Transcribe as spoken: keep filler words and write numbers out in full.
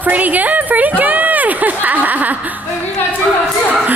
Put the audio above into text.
Pretty good, pretty good.